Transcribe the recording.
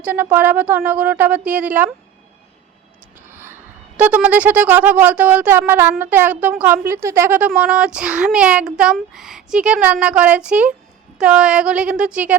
জন্য পরে আবার ধনে গুঁড়োটা আবার দিয়ে দিলাম। তো তোমাদের সাথে কথা বলতে বলতে আমার রান্নাটা একদম কমপ্লিট। তো দেখো তো মনে হচ্ছে আমি একদম চিকেন রান্না করেছি। তো এগুলি কিন্তু চিকেন।